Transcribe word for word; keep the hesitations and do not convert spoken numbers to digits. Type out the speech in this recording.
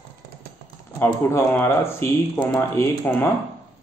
Output हमारा C comma A comma.